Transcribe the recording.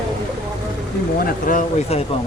ഈ മോൻ എത്ര വയസ്സായപ്പോൾ?